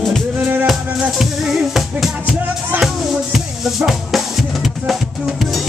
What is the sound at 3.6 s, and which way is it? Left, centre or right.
Music, centre.